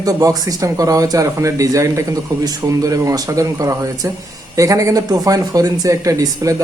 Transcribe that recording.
তো box system করা হয়েছে, আর ফোনের ডিজাইনটা কিন্তু খুবই সুন্দর এবং অসাধারণ করা হয়েছে। এখানে কিন্তু 2.4 ইঞ্চি একটা ডিসপ্লে।